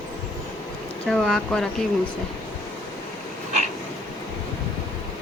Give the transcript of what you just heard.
જો આ કોરા કેવું છે.